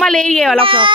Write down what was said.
ले रही है वाला फ्रॉक।